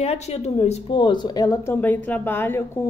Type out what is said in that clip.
E a tia do meu esposo, ela também trabalha com